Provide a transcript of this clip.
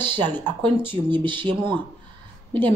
Especially akwantuo mu yɛbɛhyia mu a, me deɛ.